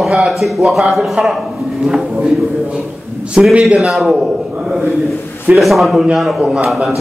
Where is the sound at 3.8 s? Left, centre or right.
Centre.